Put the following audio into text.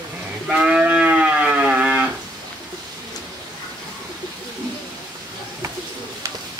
(no speech)